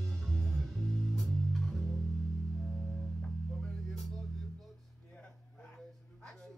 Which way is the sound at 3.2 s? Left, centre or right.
Centre.